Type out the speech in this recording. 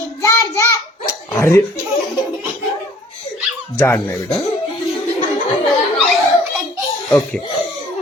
झाड झाड. अरे, झाड नाही बेटा. ओके.